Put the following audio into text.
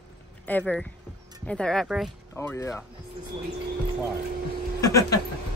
Ever. Ain't that right, Bray? Oh yeah. This week. Why?